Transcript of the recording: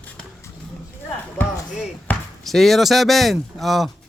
07. Oh.